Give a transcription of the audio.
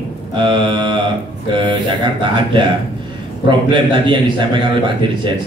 ke Jakarta ada problem tadi yang disampaikan oleh Pak Dirjen.